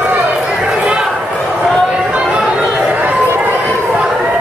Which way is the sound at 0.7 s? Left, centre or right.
Right.